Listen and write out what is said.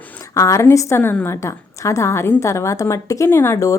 ఆరనిస్తాను అనమాట. అది ఆరిన తర్వాత మట్టికి నేను ఆ డోర్.